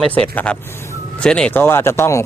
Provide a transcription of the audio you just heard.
ไม่เสร็จนะครับ เซียนเอกก็ว่าจะต้อง